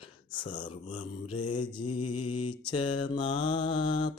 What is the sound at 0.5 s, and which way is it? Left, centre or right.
Mantra, left.